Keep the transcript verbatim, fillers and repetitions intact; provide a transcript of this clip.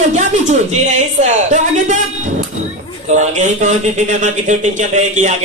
क्या पीछे? जी नहीं सर। तो आगे देख। तो आगे ही कौन सी सिनेमा की शूटिंग चल रही है कि आगे?